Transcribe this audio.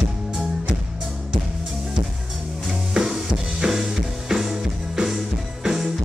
(no speech)